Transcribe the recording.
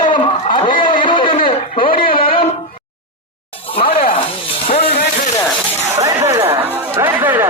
அதே 21 ஓடிய நேரம். மாடு. Right side, right side, right side.